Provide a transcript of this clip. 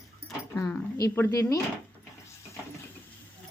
ఇప్పుడు దీన్ని.